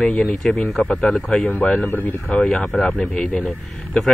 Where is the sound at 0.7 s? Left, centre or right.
Centre.